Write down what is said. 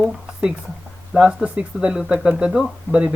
6, last ಸಿಕ್ಸ್ದಲ್ಲಿರ್ತಕ್ಕಂಥದ್ದು ಬರಿಬೇಕು.